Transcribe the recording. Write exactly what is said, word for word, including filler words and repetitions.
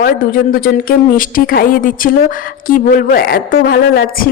দুজন দুজনকে মিষ্টি খাইয়ে দিচ্ছিল। কি বলবো, এত ভালো লাগছিল।